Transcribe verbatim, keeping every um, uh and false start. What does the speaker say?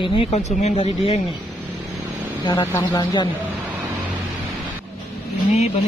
Ini konsumen dari Dieng nih, yang datang belanja nih. Ini benih.